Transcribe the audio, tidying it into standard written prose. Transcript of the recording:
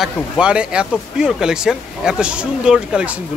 একবারে এত pure collection, এত সুন্দর কালেকশনগুলো।